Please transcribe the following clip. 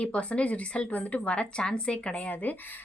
Percentage result வந்துட்டு வர சான்ஸே கிடையாது.